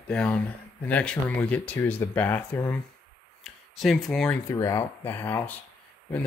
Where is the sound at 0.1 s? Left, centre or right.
Centre.